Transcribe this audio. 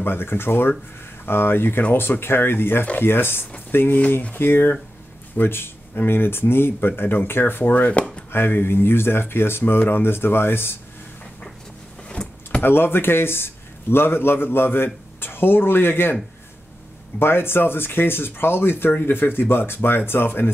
By the controller. You can also carry the FPS thingy here, which, I mean, it's neat, but I don't care for it. I haven't even used the FPS mode on this device. I love the case. Love it, love it, love it. Totally, again, by itself, this case is probably 30 to 50 bucks by itself, and